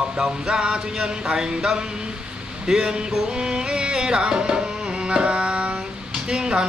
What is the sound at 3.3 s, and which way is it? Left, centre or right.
Music, right.